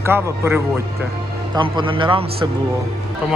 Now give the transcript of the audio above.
Цікаво, переводьте. Там по номерам все було.